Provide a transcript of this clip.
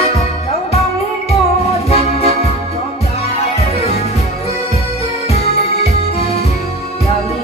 Đâu bóng cô nhỏ xót xa. Lần.